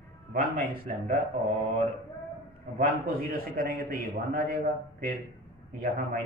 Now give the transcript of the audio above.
1 minus lambda, और 1 को 0 से करेंगे तो ये 1 आ जाएगा, फिर यहाँ।